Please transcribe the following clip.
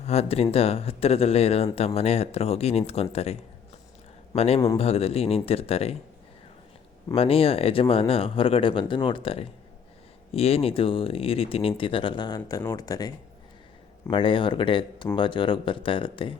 ಆದ್ದರಿಂದ ಹತ್ತಿರದಲ್ಲೇ ಇರುವಂಥ ಮನೆ ಹತ್ತಿರ ಹೋಗಿ ನಿಂತ್ಕೊತಾರೆ. ಮನೆ ಮುಂಭಾಗದಲ್ಲಿ ನಿಂತಿರ್ತಾರೆ. ಮನೆಯ ಯಜಮಾನ ಹೊರಗಡೆ ಬಂದು ನೋಡ್ತಾರೆ. ಏನಿದು ಈ ರೀತಿ ನಿಂತಿದ್ದಾರಲ್ಲ ಅಂತ ನೋಡ್ತಾರೆ. ಮಳೆ ಹೊರಗಡೆ ತುಂಬ ಜೋರಾಗಿ ಬರ್ತಾ ಇರುತ್ತೆ.